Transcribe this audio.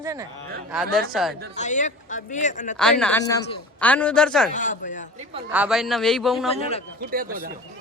છે ને આ દર્શન. આ એક, આ બે અને આનું દર્શન. આ ભાઈ ના વૈભવ નામ.